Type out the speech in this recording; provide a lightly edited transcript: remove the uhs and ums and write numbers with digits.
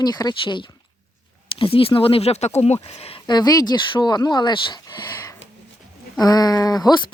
Речей. Звісно, вони вже в такому виді, що, ну, але ж.